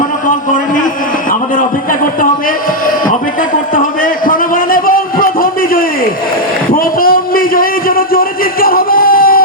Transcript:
এখনো কল করেনি, আমাদের অপেক্ষা করতে হবে, অপেক্ষা করতে হবে। ক্ষণগণনা এবং প্রথম বিজয়ী, প্রথম বিজয়ীর জন্য জোরে চিৎকার হবে।